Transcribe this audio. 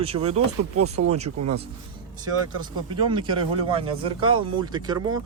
Ключовий доступ по салончику у нас всі електросклопідйомники, регулювання зеркал, мультикермо.